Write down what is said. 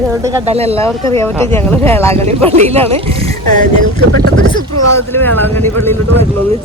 അതുകൊണ്ട് കണ്ടാൽ എല്ലാവർക്കും അറിയാൻ പറ്റും ഞങ്ങൾ വേളാങ്കണ്ണി പള്ളിയിലാണ്. ഞങ്ങൾക്ക് പെട്ടെന്നൊരു സുപ്രഭാതത്തിൽ വേളാങ്കണ്ണി പള്ളിയിലോട്ട് വരണമെന്ന്.